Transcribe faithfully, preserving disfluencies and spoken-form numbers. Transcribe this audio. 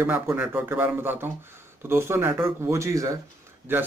मैं आपको नेटवर्क के बारे में बताता हूँ। तो दोस्तों नेटवर्क वो चीज़ है जैसे।